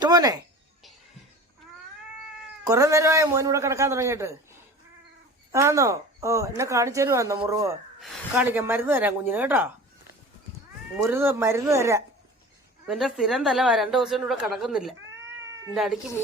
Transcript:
മോനെ, കുറെ നേരമായ മോൻ ഇവിടെ കിടക്കാൻ തുടങ്ങിയിട്ട്. ആന്നോ? ഓ, എന്നെ കാണിച്ചു തരുവാന്നോ? മുറിവോ കാണിക്കാം. മരുന്ന് തരാം കുഞ്ഞിന് കേട്ടോ. മരുന്ന് തരാം. എന്റെ സ്ഥിരം തലവാ, 2 ദിവസം ഇവിടെ കിടക്കുന്നില്ല. എന്റെ അടിക്ക്.